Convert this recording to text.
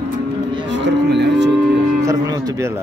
Shu 40 million o'tib beradi. 40 million o'tib beriladi.